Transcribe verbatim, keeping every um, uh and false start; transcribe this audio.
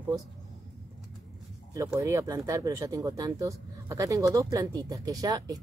Lo podría plantar, pero ya tengo tantos. Acá tengo dos plantitas que ya están.